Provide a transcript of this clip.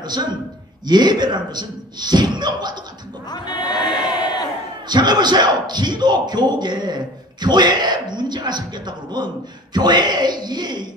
것은, 예배라는 것은 생명과도 같은 겁니다. 생각해보세요. 기독교계 교회에 문제가 생겼다 그러면 교회에 이